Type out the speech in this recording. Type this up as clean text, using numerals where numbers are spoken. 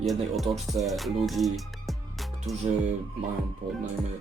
Jednej otoczce ludzi, którzy mają po,